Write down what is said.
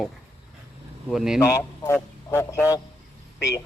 6 ตัวเน้น 26 66 4